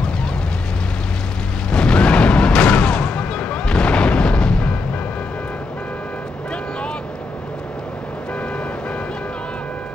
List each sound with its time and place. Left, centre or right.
1.7 s artillery fire: centre